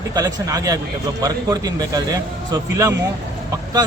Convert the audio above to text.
Collection ಆಗೇ ಆಗುತ್ತೆ bro, ಬರ್ಕೊಡ್ತೀನಿ ಬೇಕಾದರೆ. ಸೊ ಫಿಲಮು ಪಕ್ಕಾ.